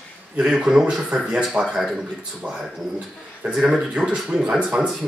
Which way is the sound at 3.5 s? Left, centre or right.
Centre.